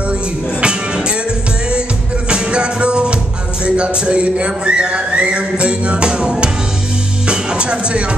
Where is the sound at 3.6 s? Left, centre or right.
Right.